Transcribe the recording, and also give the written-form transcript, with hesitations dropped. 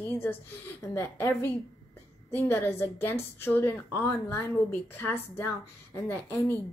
Jesus, and that everything that is against children online will be cast down, and that any